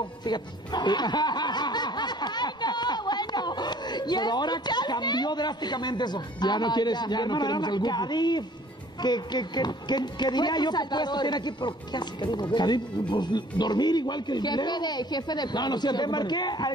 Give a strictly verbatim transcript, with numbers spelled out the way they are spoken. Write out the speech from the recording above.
Fíjate. Ay, no, bueno. Pero ahora cambió drásticamente eso. Ya no quieres, ya no queremos al Goofy. Carif, que, que, que, que, que diría yo que puesto tiene aquí, pero ¿qué hace Carif? Carif, pues dormir igual que el Leo. jefe De, jefe de No, no es cierto. Le marqué al